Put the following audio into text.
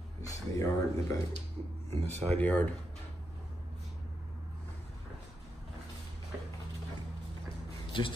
This is the yard in the back, in the side yard. Just